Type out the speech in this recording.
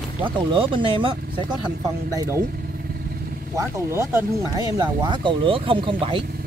Quả cầu lửa bên em á sẽ có thành phần đầy đủ. Quả cầu lửa tên thương mại em là quả cầu lửa 007.